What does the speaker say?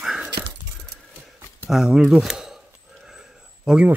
아, 오늘도 어김없이.